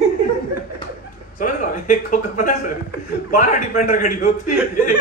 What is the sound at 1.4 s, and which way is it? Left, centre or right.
A man's voice, left.